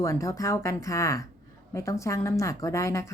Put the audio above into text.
ส่วนเท่าๆกันค่ะ ไม่ต้องชั่งน้ำหนักก็ได้นะคะ